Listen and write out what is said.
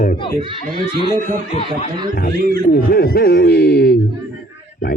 ติดน้องสีเล็กครับติดกับน้องสี โอ้โห ไป